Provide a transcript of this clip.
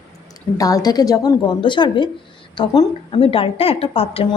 ডাল থেকে যখন গন্ধ ছাড়বে তখন আমি ডালটা একটা পাত্রের মধ্যে।